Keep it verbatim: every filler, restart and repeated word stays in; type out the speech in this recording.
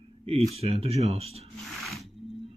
Iets te enthousiast.